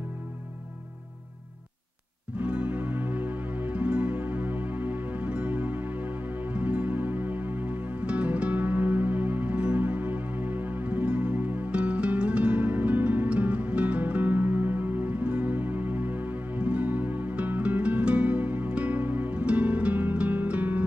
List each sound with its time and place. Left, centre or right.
2.4 s music: right